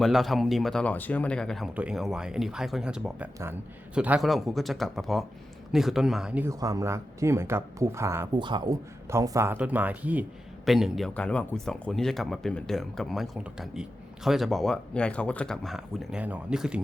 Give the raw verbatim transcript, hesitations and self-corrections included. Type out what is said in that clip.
มือนเราทำดีมาตลอดเชื่อมั่นในการกระทำของตัวเองเอาไว้ อันนี้ไพ่ค่อนข้างจะบอกแบบนั้น สุดท้ายคนรักของคุณก็จะกลับมาเพราะนี่คือต้นไม้นี่คือความรักที่เหมือนกับภูผาภูเขาท้องฟ้าต้นไม้ที่เป็นหนึ่งเดียวกันระหว่างคุณสองคนที่จะกลับมาเป็นเหมือนเดิมกลับมามั่นคงต่อกันอีก เขาอยากจะบอกว่ายังไงเขาก็จะกลับมาหาคุณอย่างแน่นอน นี่คือสิ่ง